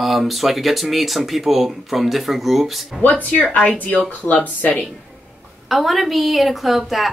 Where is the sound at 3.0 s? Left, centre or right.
Left.